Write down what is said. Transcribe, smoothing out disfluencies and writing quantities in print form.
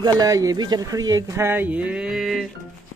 गल है, ये भी चरखड़ी एक है ये।